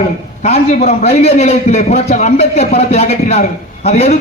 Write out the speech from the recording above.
Kanchipuram railway நிலையத்திலே புரட்சியாளர் அம்பேத்கர் படத்தை அகற்றினார்கள். அதை.